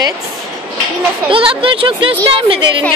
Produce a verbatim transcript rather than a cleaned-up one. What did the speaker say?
Evet. Yine sevdim. Dolapları çok gösterme Derin.